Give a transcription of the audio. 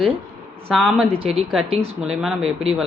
சாமந்தி செடி கட்டிங்ஸ் மூலயமா நம்ம எப்படி